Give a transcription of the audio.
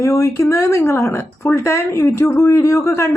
ഉപയോഗിക്കുന്നത് നിങ്ങളാണ്. Full time YouTube video ഒക്കെ കണ്ട്.